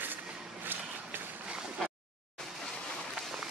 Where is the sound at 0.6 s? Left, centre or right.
Right.